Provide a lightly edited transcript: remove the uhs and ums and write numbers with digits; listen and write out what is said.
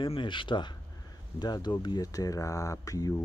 Je šta? Da dobije terapiju.